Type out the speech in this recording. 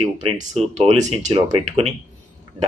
Prints తోలు సంచిలో పెట్టుకుని.